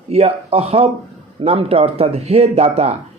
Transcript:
ইয়া অহব নামটা অর্থাৎ হে দাতা,